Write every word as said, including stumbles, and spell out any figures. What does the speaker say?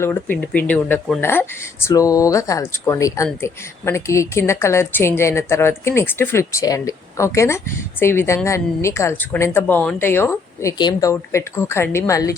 కూడా పిండి పిండి ఉండకుండా స్లోగా కాల్చుకోండి, అంతే. మనకి కింద కలర్ చేంజ్ అయిన తర్వాతకి నెక్స్ట్ ఫ్లిప్ చేయండి, ఓకేనా? సో ఈ విధంగా అన్నీ కాల్చుకోండి. ఎంత బాగుంటాయో, మీకేం డౌట్ పెట్టుకోకండి మళ్ళీ.